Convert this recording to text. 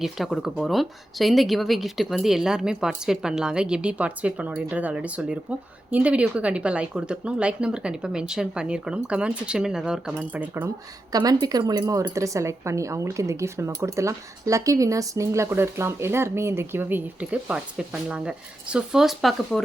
கிஃப்ட்டாக கொடுக்க போகிறோம். ஸோ இந்த கிவ் அவே கிஃப்ட்டுக்கு வந்து எல்லாருமே பார்ட்டிசிபேட் பண்ணலாங்க. எப்படி பார்ட்டிசிபேட் பண்ணணும் அப்படின்றது ஆல்ரெடி சொல்லியிருப்போம். இந்த வீடியோக்கு கண்டிப்பாக லைக் கொடுத்துருக்கணும். லைக் நம்பர் கண்டிப்பாக மென்ஷன் பண்ணியிருக்கணும். கமெண்ட் செக்ஷன்லேயே நல்லா ஒரு கமெண்ட் பண்ணியிருக்கணும். கமெண்ட் பிக்கர் மூலிமா ஒருத்தர் செலக்ட் பண்ணி அவங்களுக்கு இந்த கிஃப்ட் நம்ம கொடுத்துடலாம். லக்கி வின்னர்ஸ் நீங்களாக கூட இருக்கலாம். எல்லாருமே இந்த கிவ் அவே கிஃப்ட்டுக்கு பார்ட்டிசிபேட் பண்ணலாங்க. ஸோ ஃபர்ஸ்ட் பார்க்க போகிறது.